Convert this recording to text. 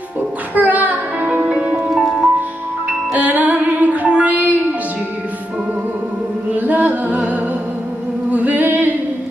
For crying, and I'm crazy for loving.